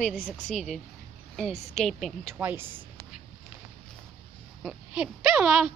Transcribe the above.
They succeeded in escaping twice. Hey, Bella!